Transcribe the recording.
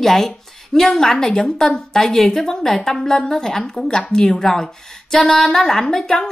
Vậy. Nhưng mà anh này vẫn tin, tại vì cái vấn đề tâm linh đó thì anh cũng gặp nhiều rồi, cho nên nó là anh mới trấn.